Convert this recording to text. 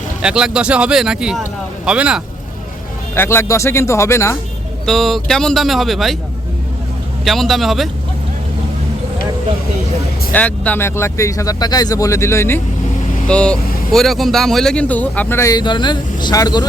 1 লাখ 10-এ হবে নাকি? হবে না, 1 লাখ 10-এ কিন্তু হবে না। তো কেমন দামে হবে ভাই? কেমন দামে হবে? একদম 1,23,000 টাকা এই যে বলে দিল ইনি। তো ওই রকম দাম হইলে কিন্তু আপনারা এই ধরনের ষাঁড় গরু।